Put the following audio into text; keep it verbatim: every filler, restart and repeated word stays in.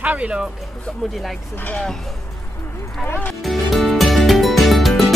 Harry, look, he's got muddy legs as well. Hello.